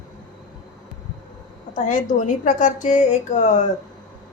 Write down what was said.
आता हे दोन्ही प्रकारचे एक.